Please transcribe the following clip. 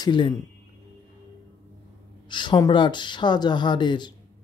ছিলেন সম্রাট শাহজাহানের।